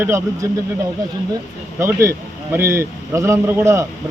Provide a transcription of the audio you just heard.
అభివృద్ధి చెందేటువంటి అవకాశం ఉంది. కాబట్టి మరి ప్రజలందరూ కూడా మరి.